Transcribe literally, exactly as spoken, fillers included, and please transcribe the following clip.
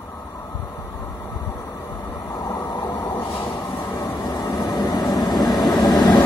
(no speech)